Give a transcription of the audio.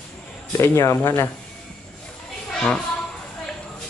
Để nhôm hết nè. Đó.